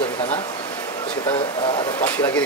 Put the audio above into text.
Di sana. Terus kita adaptasi lagi.